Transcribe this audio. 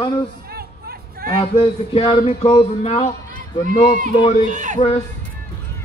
Hunters Athletics Academy closing out the North Florida Express.